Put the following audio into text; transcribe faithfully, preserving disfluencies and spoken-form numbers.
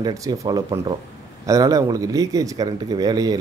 ஸ்டாண்டர்ட்ஸையும் follow பண்ணுறோம். அதனால் உங்களுக்கு லீக்கேஜ் கரண்ட்டுக்கு வேலையே.